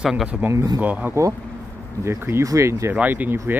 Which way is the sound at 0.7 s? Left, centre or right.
Centre.